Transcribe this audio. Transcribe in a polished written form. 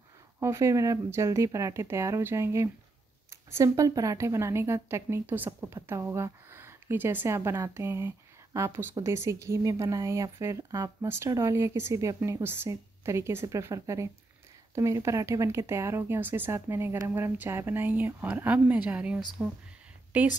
और फिर मेरा जल्दी पराठे तैयार हो जाएंगे। सिंपल पराठे बनाने का टेक्निक तो सबको पता होगा कि जैसे आप बनाते हैं, आप उसको देसी घी में बनाएं या फिर आप मस्टर्ड ऑयल या किसी भी अपने उससे तरीके से प्रेफर करें। तो मेरे पराठे बन के तैयार हो गए। उसके साथ मैंने गरम गरम चाय बनाई है और अब मैं जा रही हूँ उसको टेस्ट।